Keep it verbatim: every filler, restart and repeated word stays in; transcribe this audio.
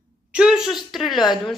Чую, що стріляють, думаю,